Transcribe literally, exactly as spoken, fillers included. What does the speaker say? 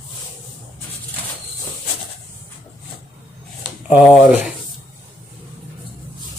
और।